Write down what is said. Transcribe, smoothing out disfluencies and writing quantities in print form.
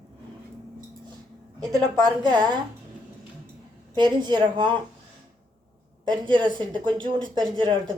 இதில் பாருங்கள், பெருஞ்சீரகம் சிறிது கொஞ்சோண்டு பெருஞ்சீரகம் எடுத்து.